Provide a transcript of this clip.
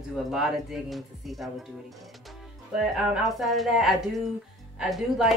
Do a lot of digging to see if I would do it again. But outside of that, I do like.